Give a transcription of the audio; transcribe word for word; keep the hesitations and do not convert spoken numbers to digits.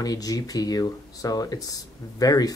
G P U, so it's very